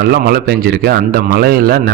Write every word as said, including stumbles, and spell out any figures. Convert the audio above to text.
நல்லா மழை பெஞ்சிருக்கு. அந்த மழையில்.